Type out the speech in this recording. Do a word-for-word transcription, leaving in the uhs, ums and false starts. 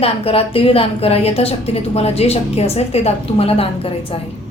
दान करा, तीळ दान करा, यथाशक्तीने तुम्हाला जे शक्य असेल ते दा तुम्हाला दान करायचं आहे.